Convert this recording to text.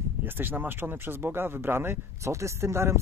Jesteś namaszczony przez Boga, wybrany? Co ty z tym darem